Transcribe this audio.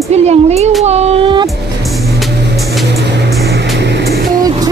Mobil yang lewat.